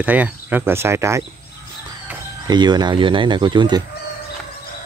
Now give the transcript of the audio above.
Thấy rất là sai trái. Thì dừa nào dừa nấy nè cô chú anh chị.